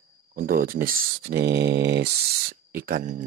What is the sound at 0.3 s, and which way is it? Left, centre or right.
Speech, right.